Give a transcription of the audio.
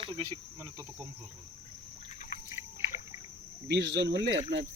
তত বেশি মানে তত কম খরচ হবে। 20 জন হলে আপনার।